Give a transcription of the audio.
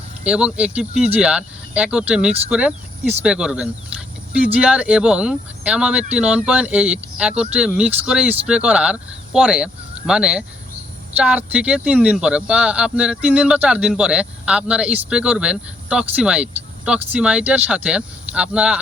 এবং একটি পিজিআর একত্রে মিক্স করে স্প্রে করবেন। পিজিআর এবং অ্যামামেকটিন 1.8 একত্রে মিক্স করে স্প্রে করার পরে, মানে 4 থেকে 3 দিন পরে বা আপনার 3 দিন বা 4 দিন পরে আপনারা স্প্রে করবেন টক্সিমাইট। টক্সিমাইটের সাথে আপনারা